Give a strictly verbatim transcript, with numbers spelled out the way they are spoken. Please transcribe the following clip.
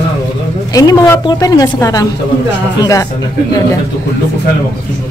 Ini bawa pulpen nggak sekarang? Enggak. Enggak. Ya udah.